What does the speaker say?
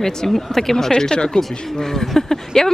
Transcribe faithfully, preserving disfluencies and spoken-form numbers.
Wiecie, takie muszę jeszcze A, czyli trzeba kupić. kupić. No. Ja bym